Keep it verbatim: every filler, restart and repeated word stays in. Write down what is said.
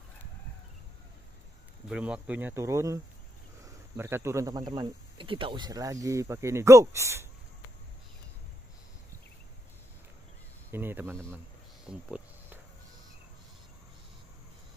Belum waktunya turun, mereka turun teman-teman. Kita usir lagi pakai ini. Go! Ini teman-teman, rumput.